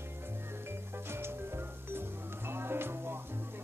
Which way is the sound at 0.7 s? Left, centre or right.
Right.